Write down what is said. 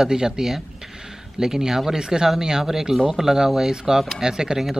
दी जाती है। लेकिन यहाँ पर इसके साथ में यहाँ पर एक लॉक लगा हुआ है, इसको आप ऐसे करेंगे तो।